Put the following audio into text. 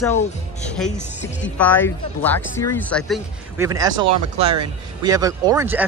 SLK65 Black Series, I think. We have an SLR McLaren. We have an orange.